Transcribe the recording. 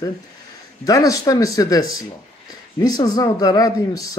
Danas šta mi se desilo? Nisam znao da radim sa